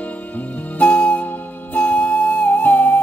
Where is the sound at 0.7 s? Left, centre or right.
Left.